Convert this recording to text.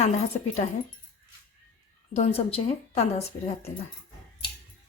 तांदळाचं पीठ आहे, 2 चमचे हे तांदळाचं पीठ घातलेलं आहे.